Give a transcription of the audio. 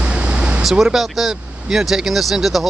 So what about the, you know, taking this into the whole